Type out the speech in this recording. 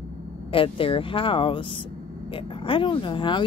At their house. I don't know how